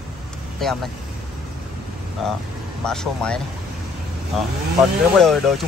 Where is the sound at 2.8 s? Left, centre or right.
Centre.